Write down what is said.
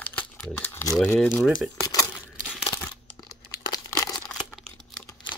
Let's go ahead and rip it.